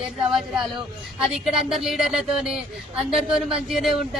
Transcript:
7 సంవత్సరాలు. అది ఇక్కడ అందరు లీడర్లతోని అందరితోని మంచిగానే ఉంటారు.